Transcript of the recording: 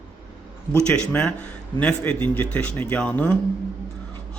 Bu çeşme nef edince teşneganı.